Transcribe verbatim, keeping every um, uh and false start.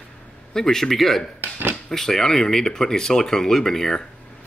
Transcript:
I think we should be good. Actually, I don't even need to put any silicone lube in here.